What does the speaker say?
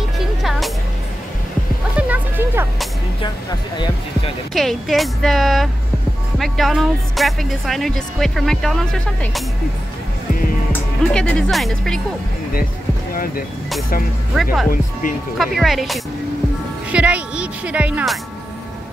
Cincang. What's the nasi cincang? Cincang, nasi ayam cincang. Okay, did the McDonald's graphic designer just quit from McDonald's or something? Look at the design, it's pretty cool. There's some their own spin to it. Copyright issue. Should I eat? Should I not?